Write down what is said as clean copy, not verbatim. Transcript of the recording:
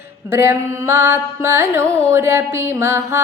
ബ്രഹ്മാത്മനോരപി.